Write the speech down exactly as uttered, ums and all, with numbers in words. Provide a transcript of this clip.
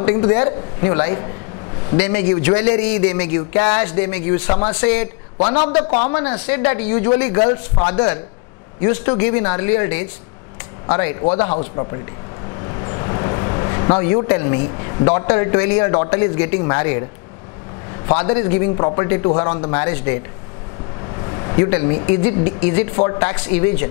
To their new life. They may give jewelry, they may give cash, they may give some asset. One of the common asset that usually girl's father used to give in earlier days, all right, was a house property. Now you tell me, daughter, twelve year daughter is getting married, father is giving property to her on the marriage date. You tell me, is it, is it for tax evasion?